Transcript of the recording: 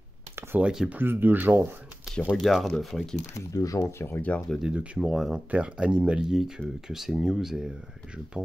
Faudrait qu'il y ait plus de gens qui regardent, faudrait qu'il y ait plus de gens qui regardent des documentaires animaliers que CNews, et je pense.